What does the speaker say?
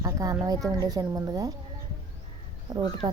ఆ అన్నం అయితే వండేసాను ముందుగా. రోటి.